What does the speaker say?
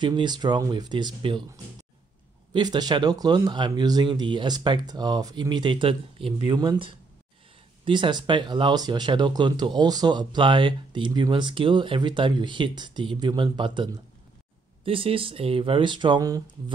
Extremely strong with this build. With the Shadow Clone, I'm using the aspect of Imitated Imbuement. This aspect allows your Shadow Clone to also apply the Imbuement skill every time you hit the Imbuement button. This is a very strong